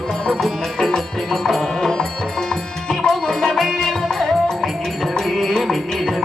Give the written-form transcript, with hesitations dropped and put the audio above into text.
உன்னை கண்டத்துங்கம்மா. வெண்ணிலவே வெண்ணிலவே.